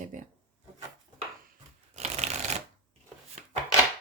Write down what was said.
Siebie.